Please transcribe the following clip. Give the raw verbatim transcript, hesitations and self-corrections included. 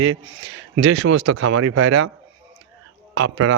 যে সমস্ত খামারি ভাইরা আপনারা।